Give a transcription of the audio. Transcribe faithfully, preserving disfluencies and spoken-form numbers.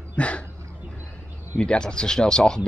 Niet dat dat zo snel zal gebeuren.